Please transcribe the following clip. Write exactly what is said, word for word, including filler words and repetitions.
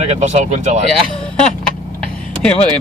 Aquest bassal congelat. Ja. I